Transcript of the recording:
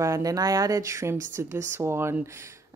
And then I added shrimps to this one.